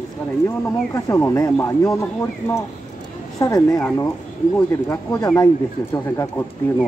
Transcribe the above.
ですかね、日本の文科省のね、まあ、日本の法律の下でね、動いてる学校じゃないんですよ、朝鮮学校っていうのは。